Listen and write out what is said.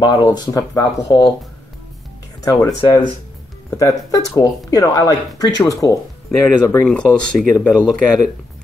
Bottle of some type of alcohol. Can't tell what it says, but that's cool. You know, I like Preacher was cool. There it is. I'll bring it close so you get a better look at it.